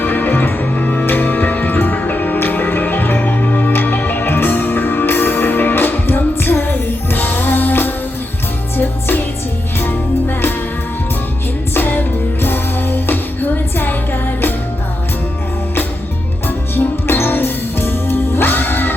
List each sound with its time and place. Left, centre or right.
0.0 s music: left
11.7 s music: left
16.7 s music: left